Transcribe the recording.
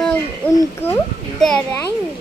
उनको डराएंगे।